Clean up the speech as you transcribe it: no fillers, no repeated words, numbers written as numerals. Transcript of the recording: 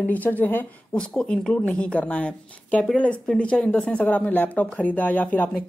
जो है उसको इंक्लूड नहीं करना है। Capital expenditure in the sense अगर आपने लैपटॉप खरीदा या फिर आपने